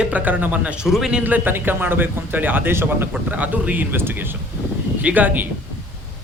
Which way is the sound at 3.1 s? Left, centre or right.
Right.